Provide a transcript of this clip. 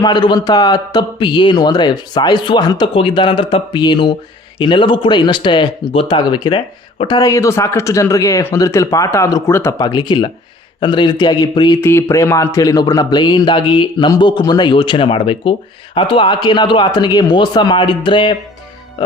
ಮಾಡಿರುವಂಥ ತಪ್ಪು ಏನು, ಅಂದರೆ ಸಾಯಿಸುವ ಹಂತಕ್ಕೆ ಹೋಗಿದ್ದಾನೆ ಅಂದ್ರೆ ತಪ್ಪು ಏನು, ಇನ್ನೆಲ್ಲವೂ ಕೂಡ ಇನ್ನಷ್ಟೇ ಗೊತ್ತಾಗಬೇಕಿದೆ. ಒಟ್ಟಾರೆಯಾಗಿ ಇದು ಸಾಕಷ್ಟು ಜನರಿಗೆ ಒಂದು ರೀತಿಯಲ್ಲಿ ಪಾಠ ಅಂದರೂ ಕೂಡ ತಪ್ಪಾಗಲಿಕ್ಕಿಲ್ಲ. ಅಂದರೆ ಈ ರೀತಿಯಾಗಿ ಪ್ರೀತಿ ಪ್ರೇಮ ಅಂಥೇಳಿ ಇನ್ನೊಬ್ಬರನ್ನ ಬ್ಲೈಂಡ್ ಆಗಿ ನಂಬೋಕು ಮುನ್ನ ಯೋಚನೆ ಮಾಡಬೇಕು. ಅಥವಾ ಆಕೆ ಏನಾದರೂ ಆತನಿಗೆ ಮೋಸ ಮಾಡಿದರೆ.